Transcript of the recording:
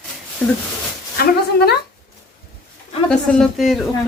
কিন্তু আমার পছন্দ না, আমার কসলতির।